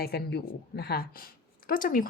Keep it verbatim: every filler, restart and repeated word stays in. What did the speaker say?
กันอยู่นะคะ ก็จะมี